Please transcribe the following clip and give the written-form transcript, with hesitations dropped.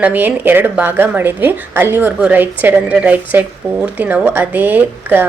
ನಾವೇನು ಎರಡು ಭಾಗ ಮಾಡಿದ್ವಿ ಅಲ್ಲಿವರೆಗೂ ರೈಟ್ ಸೈಡ್ ಅಂದರೆ ರೈಟ್ ಸೈಡ್ ಪೂರ್ತಿ ನಾವು ಅದೇ.